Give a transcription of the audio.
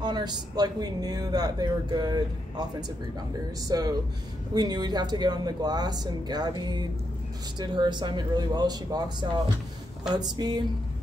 On our, like, we knew that they were good offensive rebounders, so we knew we'd have to get on the glass, and Gabby did her assignment really well. She boxed out Utsby.